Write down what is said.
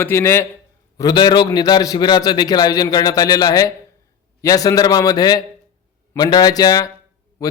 वतीने हृदयरोग निदान शिबिराचं देखील आयोजन करण्यात आलेलं आहे. या संदर्भामध्ये मंडळाच्या.